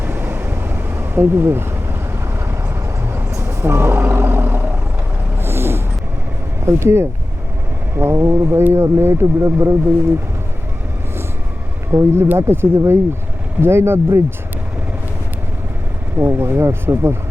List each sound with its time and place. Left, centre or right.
0.0 s a sound: right
3.1 s vehicle: right
5.4 s a sound: right
6.7 s speech: right
11.9 s speech: right
16.1 s speech: right